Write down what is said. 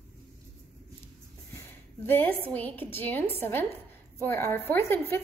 This week, June 7th, for our 4th and 5th